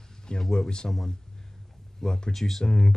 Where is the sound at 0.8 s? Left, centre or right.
Centre.